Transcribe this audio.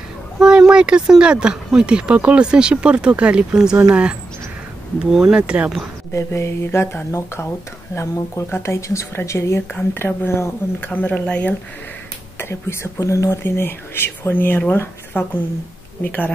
Mai, mai că sunt gata. Uite, pe acolo sunt și portocalii în zona aia. Bună treabă. Bebe e gata, knockout. L-am culcat aici în sufragerie, că am treabă în cameră la el. Trebuie să pun în ordine șifonierul, să fac un mic.